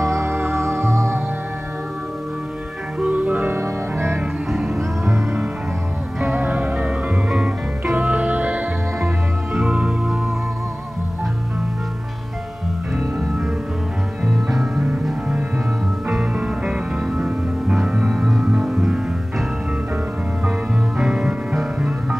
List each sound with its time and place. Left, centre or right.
0.0 s music: right
3.0 s music: right
3.5 s music: right
4.5 s music: centre
5.0 s music: right
6.2 s music: right
7.2 s music: centre
7.9 s music: right
9.0 s music: centre
14.2 s music: centre
15.2 s music: centre
21.0 s music: centre